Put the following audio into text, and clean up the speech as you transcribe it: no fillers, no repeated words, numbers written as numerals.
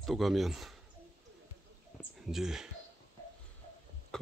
또 가면 이제.